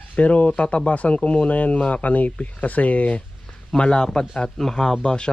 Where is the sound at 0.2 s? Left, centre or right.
Left.